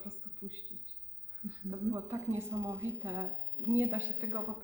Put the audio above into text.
Prostu puścić. To było tak niesamowite. Nie da się tego po